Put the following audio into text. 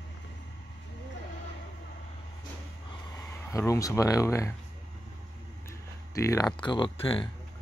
Rooms बने हुए हैं। तो ये रात का वक्त है।